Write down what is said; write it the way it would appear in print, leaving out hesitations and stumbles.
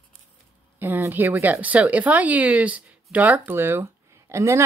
And here we go. So if I use dark blue and then